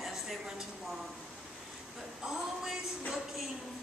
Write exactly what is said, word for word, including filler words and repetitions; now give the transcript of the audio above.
As they went along, but always looking.